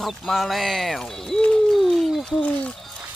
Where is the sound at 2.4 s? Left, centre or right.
Centre.